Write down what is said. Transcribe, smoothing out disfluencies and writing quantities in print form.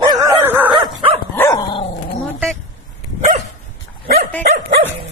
Motek. Motek.